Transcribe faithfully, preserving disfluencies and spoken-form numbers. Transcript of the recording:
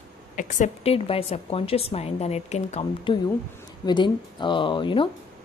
accepted by subconscious mind, then it can come to you within, uh, you know.